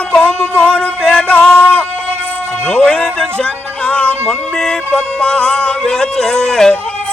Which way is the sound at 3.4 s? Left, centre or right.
Left.